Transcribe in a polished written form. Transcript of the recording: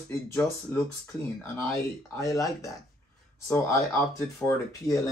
It just looks clean, and I like that. So I opted for the PLM.